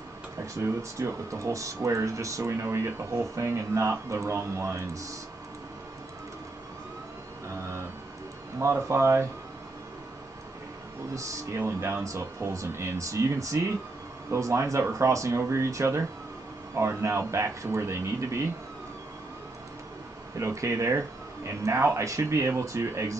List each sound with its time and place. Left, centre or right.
0.6 s speech: right
8.5 s speech: right
11.1 s speech: right
20.3 s speech: right